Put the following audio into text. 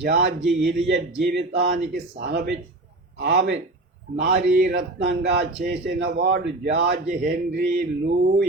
George Elliot జీవితానికి సనబెట్టి ఆమె నారీరత్నంగా చేసిన వాడు జార్జ్ హెన్రీ.